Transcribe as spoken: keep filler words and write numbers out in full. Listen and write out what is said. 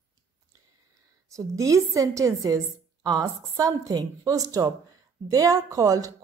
So these sentences ask something. Full stop. They are called.